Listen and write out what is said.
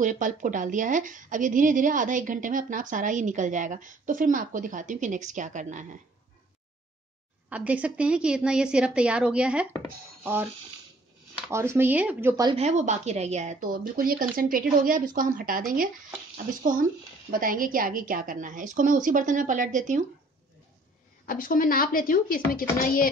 पूरे पल्प को डाल दिया है। अब ये धीरे धीरे आधा एक घंटे में अपना आप सारा ये निकल जाएगा। तो फिर मैं आपको दिखाती हूँ कि नेक्स्ट क्या करना है। आप देख सकते हैं कि इतना ये सिरप तैयार हो गया है और इसमें ये जो पल्प है वो बाकी रह गया है। तो बिल्कुल ये कंसनट्रेटेड हो गया। अब इसको हम हटा देंगे। अब इसको हम बताएंगे कि आगे क्या करना है। इसको मैं उसी बर्तन में पलट देती हूँ। अब इसको मैं नाप लेती हूँ कि इसमें कितना ये